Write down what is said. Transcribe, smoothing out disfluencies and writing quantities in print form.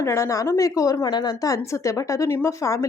ಮಾಡೋಣ, ನಾನು make over ಮಾಡೋಣ ಅಂತ ಅನಿಸುತ್ತೆ. ಬಟ್ ಅದು ನಿಮ್ಮ ಫ್ಯಾಮಿಲಿ.